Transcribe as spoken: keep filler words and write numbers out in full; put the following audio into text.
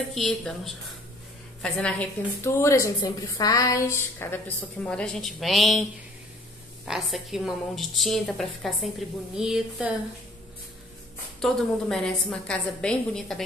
Aqui, estamos fazendo a repintura, a gente sempre faz. Cada pessoa que mora, a gente vem, passa aqui uma mão de tinta pra ficar sempre bonita. Todo mundo merece uma casa bem bonita, bem